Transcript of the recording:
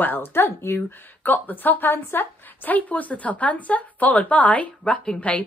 Well done, you got the top answer. Tape was the top answer, followed by wrapping paper.